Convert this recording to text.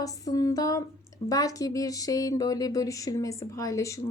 Aslında belki bir şeyin böyle bölüşülmesi, paylaşılması.